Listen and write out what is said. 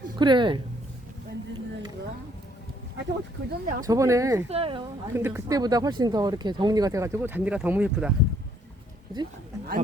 그래. 아, 저거 그 전에 저번에 있어요. 근데 그때보다 훨씬 더 이렇게 정리가 돼가지고 잔디가 너무 예쁘다. 그지?